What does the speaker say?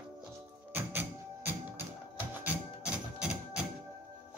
(no speech)